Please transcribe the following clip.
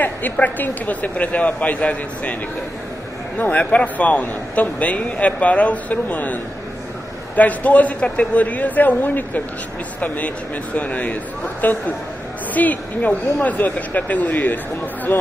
E para quem que você preserva a paisagem cênica? Não é para a fauna, também é para o ser humano. Das 12 categorias, é a única que explicitamente menciona isso. Portanto, se em algumas outras categorias, como